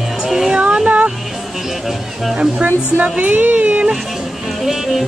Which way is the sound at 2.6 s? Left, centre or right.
Right.